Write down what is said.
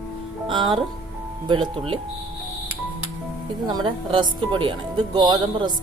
6 വെളുത്തുള്ളി. ഇത് നമ്മുടെ റസ്ക് പൊടിയാണ്. ഇത് ഗോതമ്പ് റസ്ക്.